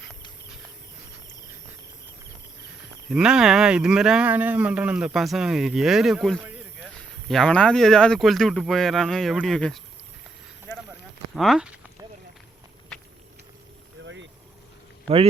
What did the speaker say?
என்னங்க இதுமாரியாங்க அநியாயம் பண்ணுறானு இந்த பசங்க. ஏரியை எவனாவது எதையாவது கொளுத்தி விட்டு போயிடறானுங்க. எப்படி? ஆ வழி.